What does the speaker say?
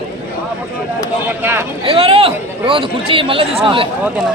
రోజు కుర్చీ మళ్ళీ తీసుకోలే.